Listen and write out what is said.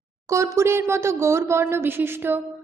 কর্পূরের মতো গৌরবর্ণ বিশিষ্ট।